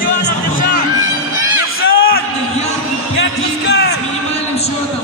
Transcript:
Иванов, держать! Держать! Не отпускай! С минимальным счетом.